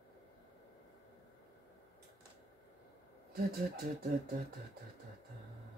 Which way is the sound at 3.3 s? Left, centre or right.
Right.